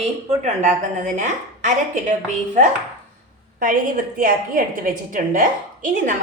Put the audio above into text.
Beef puttu ഉണ്ടാക്കുന്നതിന് 1/2 kilo beef കഴുകി വൃത്തിയാക്കി എടുത്ത് വെച്ചിട്ടുണ്ട്. ഇനി